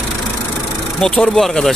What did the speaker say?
Motor bu arkadaşlar.